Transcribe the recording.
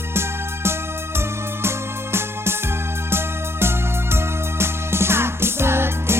Happy birthday.